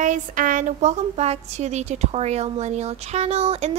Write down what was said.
Guys, and welcome back to the Tutorial Millennial channel. In